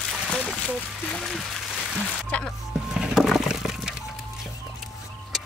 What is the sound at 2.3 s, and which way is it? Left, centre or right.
Speech, centre.